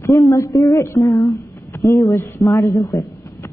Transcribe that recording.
Jim must be rich now. He was smart as a whip.